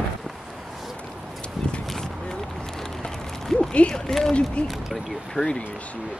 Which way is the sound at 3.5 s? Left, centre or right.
Left.